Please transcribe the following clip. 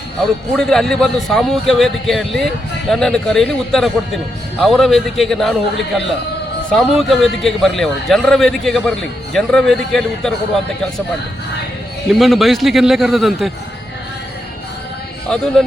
ಅವರು ಕೂಡಿದರೆ ಅಲ್ಲಿ ಬಂದು ಸಾಮೂಹಿಕ ವೇದಿಕೆಯಲ್ಲಿ ನನ್ನನ್ನು ಕರೆಯಲಿ, ಉತ್ತರ ಕೊಡ್ತೀನಿ. ಅವರ ವೇದಿಕೆಗೆ ನಾನು ಹೋಗಲಿಕ್ಕಲ್ಲ, ಸಾಮೂಹಿಕ ವೇದಿಕೆಗೆ ಬರಲಿ ಅವರು, ಜನರ ವೇದಿಕೆಗೆ ಬರಲಿ, ಜನರ ವೇದಿಕೆಯಲ್ಲಿ ಉತ್ತರ ಕೊಡುವಂಥ ಕೆಲಸ ಮಾಡಲಿ. ನಿಮ್ಮನ್ನು ಬಯಸ್ಲಿಕ್ಕೆ ಎಂದಲೇ ಕರೆದದಂತೆ? ಅದು ನನಗೆ.